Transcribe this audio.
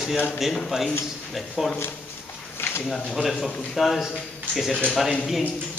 Del país, la ESPOL, en las mejores facultades, que se preparen bien.